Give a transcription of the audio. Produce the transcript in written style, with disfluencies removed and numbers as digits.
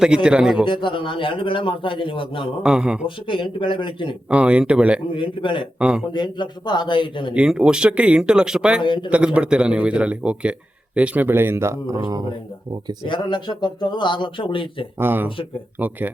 ತೆಗಿತೀರಾ ನೀವು? ಇದೇ ತರ ನಾನು ಎರಡು ಬೆಳೆ ಮಾಡ್ತಾ ಇದ್ದೀನಿ ಇವಾಗ ನಾನು. ವರ್ಷಕ್ಕೆ ಎಂಟು ಬೆಳೆ ಬೆಳಿತೀನಿ. 8 ಬೆಳೆ. 8 ಬೆಳೆ. ಒಂದ್ 8 ಲಕ್ಷ ರೂಪಾಯಿ ಆದಾಯ ಐತೆ ನನಗೆ. ವರ್ಷಕ್ಕೆ 8 ಲಕ್ಷ ರೂಪಾಯಿ 8 ಲಕ್ಷ. ತೆಗೆದು ಬಿಡ್ತೀರಾ ನೀವು ಇದರಲ್ಲಿ. ಓಕೆ, ರೇಷ್ಮೆ ಬೆಳೆಯಿಂದ. ರೇಷ್ಮೆ ಬೆಳೆಯಿಂದ. Okay sir. 2 lakh ಖರ್ಚು ಹೋದ್ರು 6 ಲಕ್ಷ ಉಳಿಯುತ್ತೆ ವರ್ಷಕ್ಕೆ. ಓಕೆ.